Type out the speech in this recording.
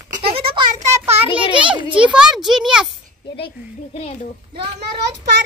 तभी तो पारता है पार्ले जी, जी फॉर जीनियस। ये देख, दिख रहे हैं दो। मैं रोज।